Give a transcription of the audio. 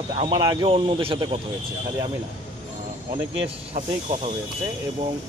আমার আগে অন্যদের সাথে কথা হয়েছে, খালি আমি না, অনেকের সাথেই কথা হয়েছে এবং।